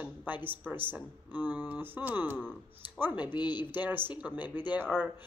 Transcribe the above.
by this person. Or maybe if they are single, maybe they are